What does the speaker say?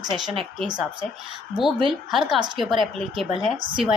Succession act के हिसाब से वो will her cast के ऊपर एप्लीकेबल है सिवाय।